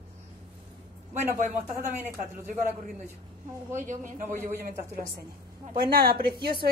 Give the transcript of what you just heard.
Bueno, pues mostaza también está, te lo traigo ahora corriendo yo. No voy yo mientras. No voy yo, voy yo mientras tú lo enseñes. Vale. Pues nada, precioso.